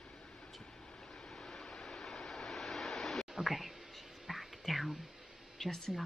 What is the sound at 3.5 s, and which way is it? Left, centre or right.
Speech, centre.